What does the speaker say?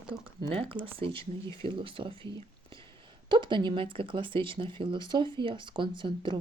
Некласичної філософії. Тобто німецька класична філософія сконцентрувала.